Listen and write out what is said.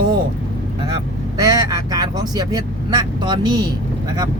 นะครับ แต่อาการของเสี่ยเพชรณตอนนี้นะครับ